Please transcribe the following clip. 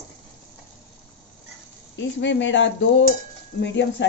इसमें मेरा 2 medium size.